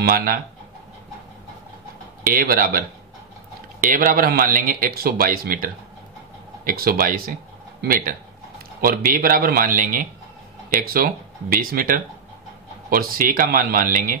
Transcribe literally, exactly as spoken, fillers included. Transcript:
माना ए बराबर ए बराबर हम मान लेंगे एक सौ बाईस मीटर, एक सौ बाईस मीटर और बी बराबर मान लेंगे एक सौ बीस मीटर और सी का मान मान लेंगे।